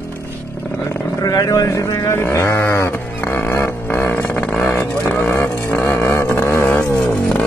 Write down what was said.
ಗಾಡಿ.